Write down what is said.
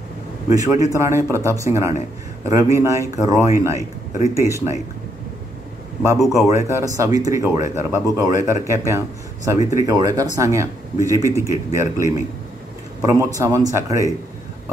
Vishwajit Rane, Pratapsingh Rane, Ravi Naik, Roy Naik, Ritesh Naik, Babu Kavlekar, Savitri Kavlekar, Babu Kavlekar Quepem, Savitri Kavlekar Sanguem, BJP ticket they are claiming. Pramod Sawant Sanquelim.